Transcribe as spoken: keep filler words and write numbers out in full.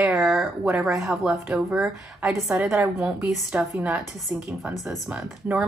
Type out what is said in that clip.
Whatever I have left over, I decided that I won't be stuffing that to sinking funds this month. Normally,